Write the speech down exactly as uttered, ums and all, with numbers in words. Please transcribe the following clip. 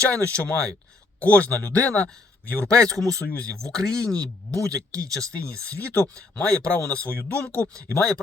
Звичайно, що мають. Кожна людина в Європейському Союзі, в Україні, будь-якій частині світу має право на свою думку і має право.